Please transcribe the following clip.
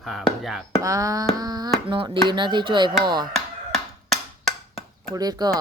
ผ่ามันยาก ป้าดเนาะดีนะที่ช่วยพ่อ คุณฤทธิ์ก็